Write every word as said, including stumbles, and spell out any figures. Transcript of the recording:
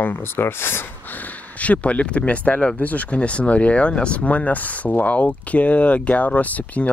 Garsas. Šiaip palikti miestelio visiškai nesinorėjo, nes manęs laukė geros septynios.